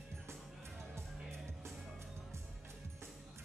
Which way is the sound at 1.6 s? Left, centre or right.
Right.